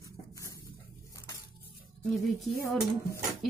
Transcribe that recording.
ये देखिए, और